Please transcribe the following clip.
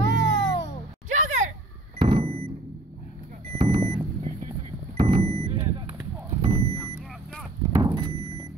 Oh! Jugger!